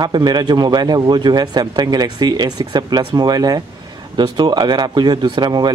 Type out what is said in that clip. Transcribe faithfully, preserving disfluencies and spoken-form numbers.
यहाँ पे मेरा जो मोबाइल है वो जो है Samsung Galaxy A six plus mobile है। दोस्तों अगर आपको जो है दूसरा मोबाइल।